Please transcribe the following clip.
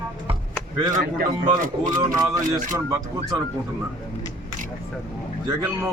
పేద కుటుంబాలు కూలో నాలో చేసుకొని బతకొచ్చు అనుకుంటున్నారు. జగన్మోహన్.